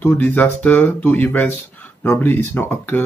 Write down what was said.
Two disaster, two events normally is not occur.